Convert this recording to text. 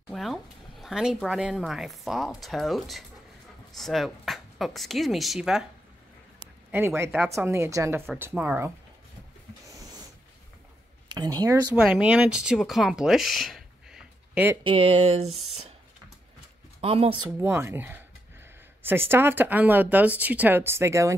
Well, Honey brought in my fall tote. So, oh, excuse me, Shiva. Anyway, that's on the agenda for tomorrow. And here's what I managed to accomplish. It is almost 1. So I still have to unload those two totes. They go